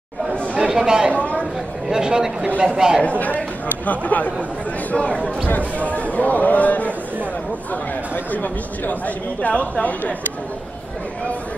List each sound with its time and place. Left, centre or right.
0.6 s speech: centre
1.1 s a sound: left
1.9 s speech: centre
3.0 s speech: left
4.9 s speech: left
8.3 s speech: left